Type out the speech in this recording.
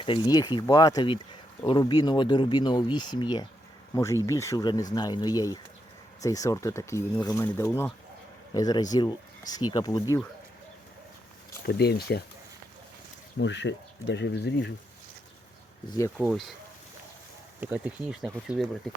Їх багато, від Рубінова до Рубінова 8 є. Може, і більше, вже не знаю, але є їх. Цей сорт такий, він вже в мене давно. Я зараз зірву скільки плодів. Подивимося. Може, ще навіть розріжу з якогось. Така технічна, хочу вибрати.